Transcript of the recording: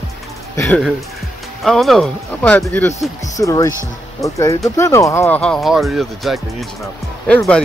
I don't know. I might have to get this some consideration. Okay, depending on how hard it is to jack the engine up. Everybody.